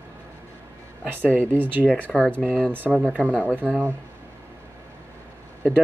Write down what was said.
I say, these GX cards, man, some of them are coming out with now. It